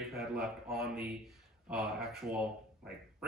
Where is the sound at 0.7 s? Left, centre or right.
Centre.